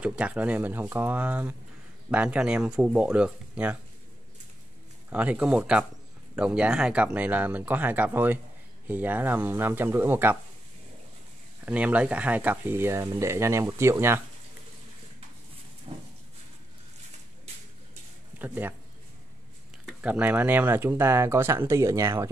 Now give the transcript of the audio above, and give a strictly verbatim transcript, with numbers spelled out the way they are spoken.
Trục chặt đó nên mình không có bán cho anh em full bộ được nha. Đó thì có một cặp, đồng giá hai cặp này là mình có hai cặp thôi thì giá là năm trăm rưỡi một cặp. Anh em lấy cả hai cặp thì mình để cho anh em một triệu nha. Rất đẹp. Cặp này mà anh em là chúng ta có sẵn ti ở nhà hoặc.